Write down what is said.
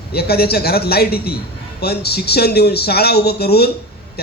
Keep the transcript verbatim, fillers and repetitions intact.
एखाद्याच्या घरात लाईट येते, पण शिक्षण देऊन, शाळा उभं करून.